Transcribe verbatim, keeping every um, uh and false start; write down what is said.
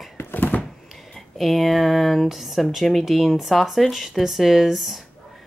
And some Jimmy Dean sausage. This is